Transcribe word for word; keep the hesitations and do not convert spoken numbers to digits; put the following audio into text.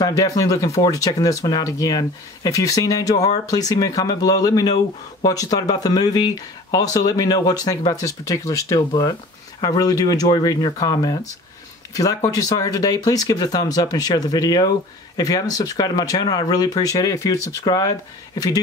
I'm definitely looking forward to checking this one out again. If you've seen Angel Heart, please leave me a comment below. Let me know what you thought about the movie. Also, let me know what you think about this particular steelbook. I really do enjoy reading your comments. If you like what you saw here today, please give it a thumbs up and share the video. If you haven't subscribed to my channel, I really appreciate it if you would subscribe. If you do